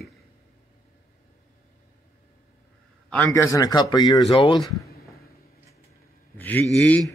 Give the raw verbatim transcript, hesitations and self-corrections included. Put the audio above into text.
I'm guessing a couple years old. G E.